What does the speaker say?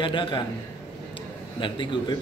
Diadakan dan TGUPP.